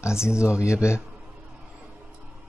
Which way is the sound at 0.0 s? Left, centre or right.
Left.